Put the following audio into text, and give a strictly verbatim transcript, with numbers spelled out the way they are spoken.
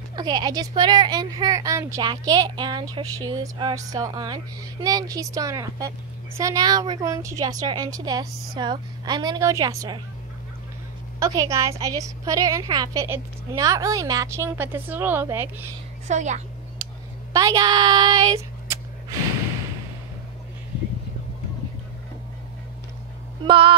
Okay, I just put her in her um, jacket, and her shoes are still on. And then she's still in her outfit. So now we're going to dress her into this. So I'm gonna go dress her. Okay, guys, I just put her in her outfit. It's not really matching, but this is a little big. So yeah. Bye, guys! Bye!